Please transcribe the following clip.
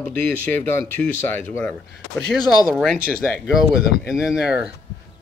D is shaved on two sides, whatever. But here's all the wrenches that go with them, and then they're